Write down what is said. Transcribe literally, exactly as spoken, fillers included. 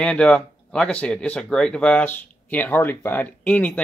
And uh, like I said, it's a great device. Can't hardly find anything.